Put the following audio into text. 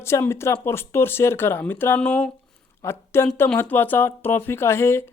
मित्रापरस्तोर share करा. मित्रांनो, अत्यंत महत्त्वाचा टॉपिक आहे.